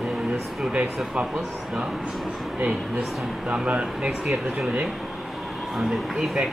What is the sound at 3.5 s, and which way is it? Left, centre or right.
Speech, centre.